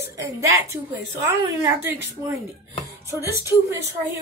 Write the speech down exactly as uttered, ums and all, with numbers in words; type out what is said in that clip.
And that toothpaste. So I don't even have to explain it. So this toothpaste right here.